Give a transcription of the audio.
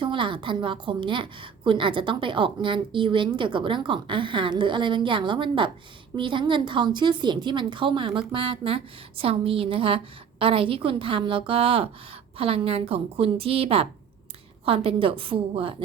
ช่วงเวลาธันวาคมเนี่ยคุณอาจจะต้องไปออกงานอีเวนต์เกี่ยวกับเรื่องของอาหารหรืออะไรบางอย่าง แล้วมันแบบมีทั้งเงินทองชื่อเสียงที่มันเข้ามามากๆนะชาวมีนนะคะ อะไรที่คุณทำแล้วก็พลังงานของคุณที่แบบ ความเป็น The Fool